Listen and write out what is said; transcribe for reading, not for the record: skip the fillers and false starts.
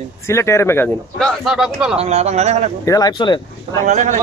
সিলেটের ম্যাগাজিন। এটা লাইভ চলে।